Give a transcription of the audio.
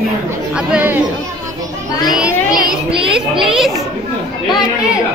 अबे please please please please.